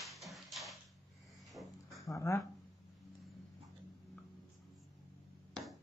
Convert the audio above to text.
Voilà.